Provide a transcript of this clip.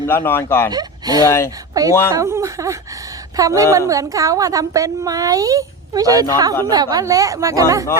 แล้วนอนก่อนเหนื่อย ไป ง่วง ทำมาทำให้มันเหมือนเขาว่าทำเป็นไหม ไม่ใช่ ไปนอนก่อน ทำแบบว่าเละมากันนะ ง่วงนอน